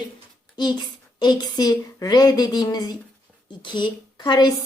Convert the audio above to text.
X eksi R dediğimiz 2 karesi.